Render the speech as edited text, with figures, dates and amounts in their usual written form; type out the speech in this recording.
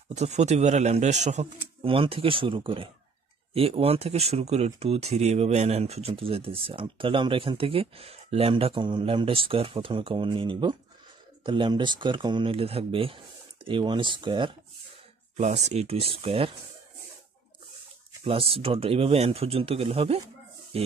অর্থাৎ প্রতিবারে ল্যামডা এর সহগ ওয়ান থেকে শুরু করে, এ ওয়ান থেকে শুরু করে টু, থ্রি, এভাবে এন এন পর্যন্ত যেতেছে। তাহলে আমরা এখান থেকে lambda common, lambda square প্রথমে কমন নিয়ে নিব। তাহলে lambda square common নিলে থাকবে a one square plus a two square plus dot, এভাবে এন পর্যন্ত গেলে হবে।